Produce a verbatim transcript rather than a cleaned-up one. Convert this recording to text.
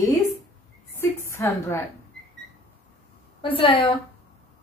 Is six hundred. മനസ്സിലായോ?